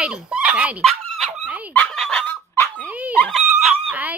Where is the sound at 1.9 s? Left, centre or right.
Centre.